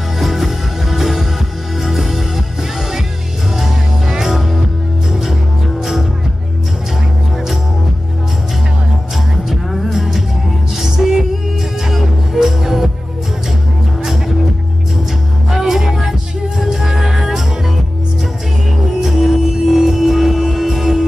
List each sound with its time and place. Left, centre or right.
0.2 s music: centre
3.5 s music: centre
5.8 s music: centre
9.7 s music: centre
14.0 s music: centre
15.5 s music: centre
18.9 s music: centre